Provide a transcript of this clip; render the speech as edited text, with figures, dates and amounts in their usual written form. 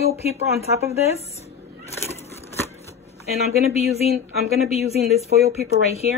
Paper on top of this, and I'm gonna be using this foil paper right here.